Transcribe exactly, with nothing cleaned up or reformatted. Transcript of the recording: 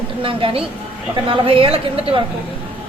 అంటున్నాం కానీ ఒక నలభై ఏళ్ల కిందటి వరకు.